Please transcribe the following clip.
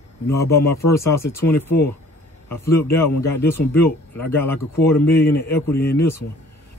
You know, I bought my first house at 24. I flipped that one, got this one built, and I got like a quarter million in equity in this one.